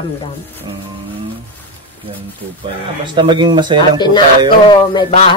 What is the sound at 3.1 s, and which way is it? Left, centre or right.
Speech, centre.